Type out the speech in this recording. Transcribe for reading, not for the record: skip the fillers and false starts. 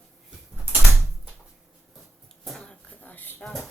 Arkadaşlar.